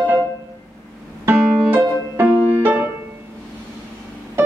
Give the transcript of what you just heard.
(no speech)